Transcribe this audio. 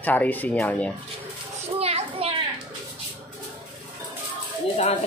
Cari sinyalnya. Sinyalnya. Ini sangat.